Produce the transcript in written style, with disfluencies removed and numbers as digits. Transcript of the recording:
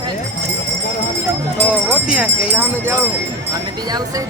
તો ગોતીએ કે સામે જાવ. અમે આવશે.